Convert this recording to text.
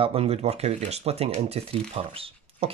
That one would work out there, splitting it into three parts.